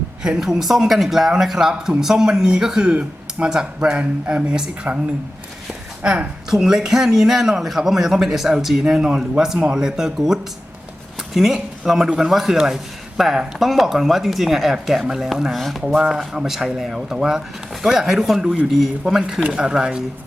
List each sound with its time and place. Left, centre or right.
0.2 s a man's voice: centre
6.0 s a woman's voice: centre
6.5 s a man's voice: centre
16.0 s a man's voice: centre